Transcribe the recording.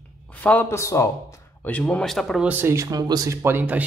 Fala pessoal, hoje eu vou mostrar para vocês como vocês podem estar